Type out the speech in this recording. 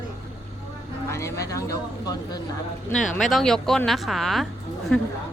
อันนี้ไม่ต้องยกก้นขึ้นนะ เนอะไม่ต้องยกก้นนะคะ